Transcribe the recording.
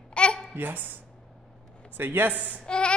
Yes. Say yes.